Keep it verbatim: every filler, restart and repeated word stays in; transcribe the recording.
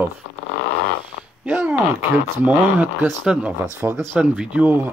Ja, Kills More hat gestern, oder was, vorgestern ein Video.